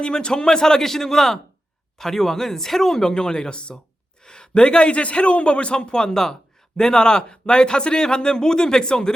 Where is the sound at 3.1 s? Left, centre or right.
Left.